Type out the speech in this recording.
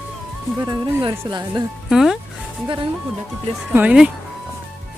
गरम गरम गर्छु लाग्दा। हँ? गरम खुट्टा चिप्लेस। होइन।